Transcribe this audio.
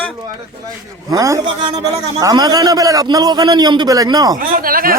হা? আমাৰ কাৰণে বেলেগ, আপোনালোকৰ কাৰণে নিয়মটো বেলেগ ন? হা?